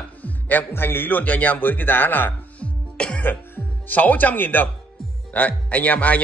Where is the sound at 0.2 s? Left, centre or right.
Left.